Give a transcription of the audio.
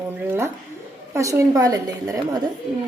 ഉള്ള പശുവിൻ പാലല്ലേ, അന്നേരം അത്.